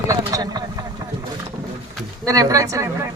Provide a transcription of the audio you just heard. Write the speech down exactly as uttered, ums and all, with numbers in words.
మీరు ఎప్పుడు వచ్చారు?